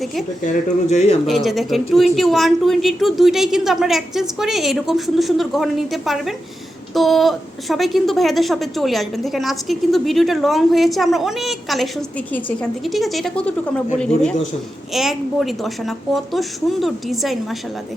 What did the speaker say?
থেকে। এটা ক্যারেট অনুযায়ী আমরা এই যে দেখেন, 21, 22 দুইটাই কিন্তু আপনারা এক্সচেঞ্জ করে এরকম সুন্দর সুন্দর গহনা নিতে পারবেন। তো সবাই কিন্তু ভাইয়াদের শপে চলে আসবেন। দেখেন, আজকে কিন্তু ভিডিওটা লং হয়েছে, আমরা অনেক কালেকশনস দেখিয়েছি এখান থেকে, ঠিক আছে? এটা কতটুকু আমরা বলি নেবে? 1 ভরি 10 আনা। 1 ভরি 10 আনা। কত সুন্দর ডিজাইন, মাশাআল্লাহ।